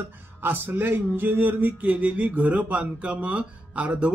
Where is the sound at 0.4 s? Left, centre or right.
Right.